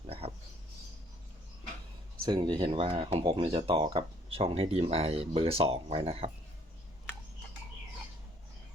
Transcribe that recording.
นะครับ ซึ่งจะเห็นว่าของผมเนี่ยจะต่อกับช่อง HDMI เบอร์ 2 ไว้นะครับ